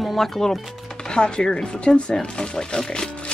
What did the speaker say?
On like a little high chair, and for 10 cents, I was like, okay.